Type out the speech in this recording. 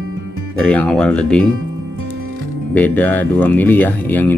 Dari yang awal tadi beda 2 mili ya, yang